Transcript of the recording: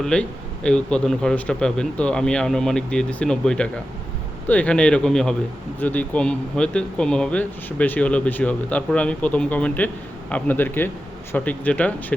করলেই এই উৎপাদন খরচটা পাবেন। তো আমি আনুমানিক দিয়ে দিচ্ছি 90 টাকা। তো এখানে এরকমই হবে, যদি কম হইতে কম হবে, বেশি হলেও বেশি হবে। তারপর আমি প্রথম কমেন্টে আপনাদেরকে সঠিক যেটা সেটা।